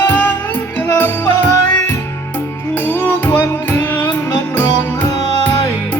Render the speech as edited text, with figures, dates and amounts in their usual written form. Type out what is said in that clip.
งกลับไป ทุกวันคืนนั้นร้องไห้